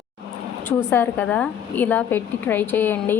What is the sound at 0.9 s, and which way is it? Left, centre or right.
A woman's voice, centre.